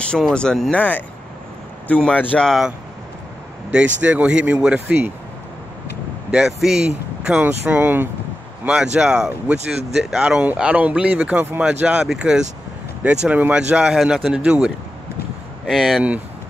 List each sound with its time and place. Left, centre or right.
0.3 s a man's voice: centre
3.7 s speech: centre
6.3 s speech: centre
7.4 s speech: right
8.6 s speech: centre
15.6 s speech: centre